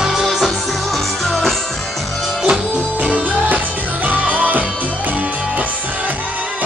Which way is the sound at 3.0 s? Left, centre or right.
Right.